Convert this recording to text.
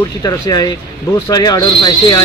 की तरफ से आए, बहुत सारे ऑर्डर्स ऐसे आए।